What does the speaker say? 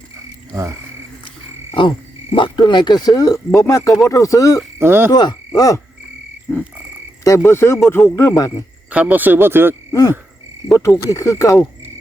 เอามักตัวไหนก็ซื้อ บ่มักก็บ่ต้องซื้อ เออ ตัว เออ แต่บ่ซื้อบ่ถูกเด้อบัดนี้ คันบ่ซื้อบ่ถืก บ่ถูกอีกคือเก่า